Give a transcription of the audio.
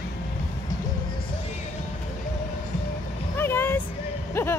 Hi guys!